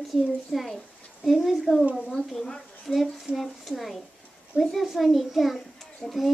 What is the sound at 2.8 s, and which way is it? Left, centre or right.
Speech, centre.